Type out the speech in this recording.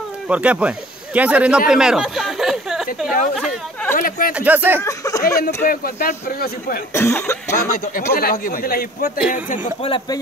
¿Por qué, pues? ¿Quién se orinó primero? Se tiró, yo le cuento. Yo sé. Ella no puede contar, pero yo sí puedo. Va, Maito, enfócalo aquí, Maito. La hipota se topó la peña.